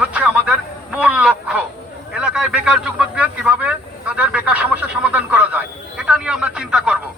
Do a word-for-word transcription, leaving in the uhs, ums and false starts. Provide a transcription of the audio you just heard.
হচ্ছে আমাদের মূল লক্ষ্য। এলাকায় বেকার যুবকদের কিভাবে তাদের বেকার সমস্যার সমাধান করা যায়, এটা নিয়ে আমরা চিন্তা করব।